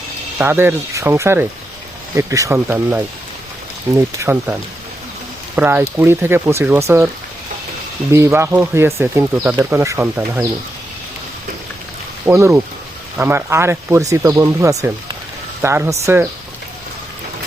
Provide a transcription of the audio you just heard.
তাদের সংসারে একটি সন্তান নাই, নিট সন্তান। প্রায় 20 থেকে 25 বছর বিবাহ হয়েছে, কিন্তু তাদের কোনো সন্তান হয়নি। অনুরূপ আমার আর এক পরিচিত বন্ধু আছেন, তার হচ্ছে।